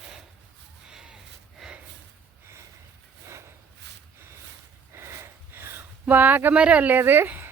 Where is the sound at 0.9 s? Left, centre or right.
Centre.